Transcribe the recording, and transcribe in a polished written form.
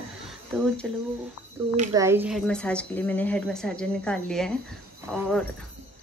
तो चलो, तो guys head massage के लिए मैंने हेड मसाजर निकाल लिया है और।